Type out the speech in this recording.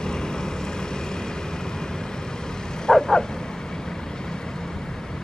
(no speech)